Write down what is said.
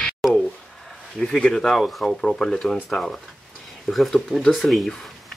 So we figured out how properly to install it. You have to put the sleeve.